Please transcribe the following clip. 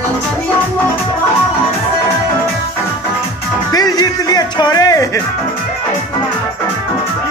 दिल जीत लिए छोरे।